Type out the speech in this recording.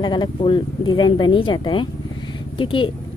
अलग अलग फूल डिज़ाइन बन ही जाता है, क्योंकि।